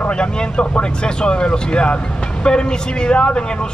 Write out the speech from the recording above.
Arrollamientos por exceso de velocidad, permisividad en el uso.